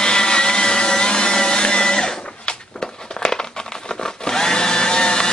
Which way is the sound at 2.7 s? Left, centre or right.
Left.